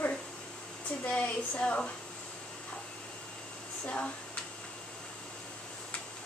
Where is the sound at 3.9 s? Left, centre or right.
Left.